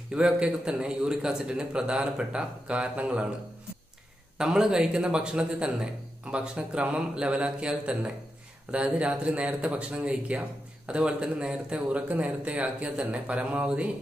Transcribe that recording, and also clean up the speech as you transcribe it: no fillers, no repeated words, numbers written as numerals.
ഇവയൊക്കെ തന്നെ യൂറിക് ആസിഡിന് പ്രധാനപ്പെട്ട കാരണങ്ങളാണ്. നമ്മൾ കഴിക്കുന്ന ഭക്ഷണത്തിൽ തന്നെ ഭക്ഷണക്രമം ലെവലാക്കിയാൽ തന്നെ, അതായത് രാത്രി നേരത്തെ ഭക്ഷണം കഴിക്കുക, അതുപോലെ തന്നെ നേരത്തെ ഉറക്കം നേരത്തെ ആക്കിയാൽ തന്നെ പരമാവധി